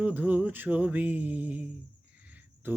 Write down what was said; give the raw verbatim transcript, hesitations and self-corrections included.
শুধু ছবি।